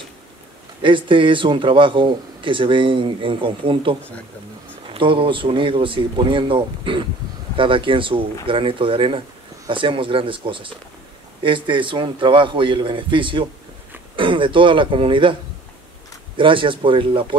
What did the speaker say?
Este es un trabajo que se ve en conjunto, todos unidos y poniendo cada quien su granito de arena, hacemos grandes cosas. Este es un trabajo y el beneficio de toda la comunidad. Gracias por el apoyo.